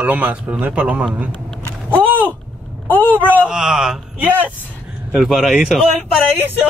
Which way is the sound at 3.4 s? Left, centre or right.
Centre.